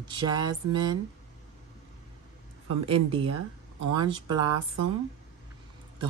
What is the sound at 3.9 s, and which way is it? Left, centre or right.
Speech, centre.